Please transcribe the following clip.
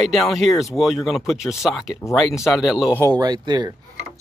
Right down here is where you're going to put your socket, right inside of that little hole right there.